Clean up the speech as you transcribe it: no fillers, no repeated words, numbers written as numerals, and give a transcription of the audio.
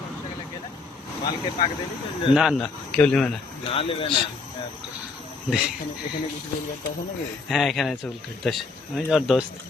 না না, কেউ নেবে না। না নেবে না। এখানে কিছু চুল কাটতে আসে নাকি? হ্যাঁ, এখানে চুল কাটতে আসে। ওই ওর দোস্ত।